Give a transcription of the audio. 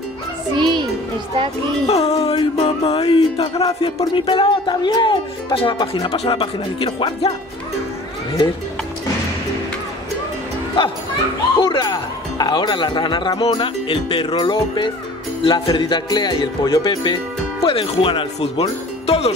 Sí, está aquí. ¡Ay, mamaita! Gracias por mi pelota, bien. Pasa la página, que quiero jugar ya. A ver. ¡Ah! ¡Hurra! Ahora la rana Ramona, el perro López, la cerdita Clea y el pollo Pepe pueden jugar al fútbol. Todos.